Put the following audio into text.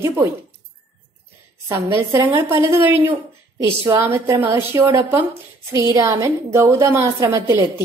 പോയി. സംവത്സരങ്ങൾ പലത് കഴിഞ്ഞു. വിശ്വാമിത്ര മഹർഷിയോടൊപ്പം ശ്രീരാമൻ ഗൗതമാശ്രമത്തിലെത്തി.